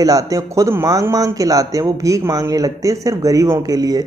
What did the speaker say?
लाते हैं, खुद मांग मांग के लाते हैं, वो भीख मांगने लगते हैं सिर्फ गरीबों के लिए।